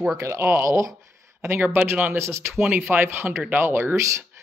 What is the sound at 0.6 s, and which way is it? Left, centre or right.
Speech, right.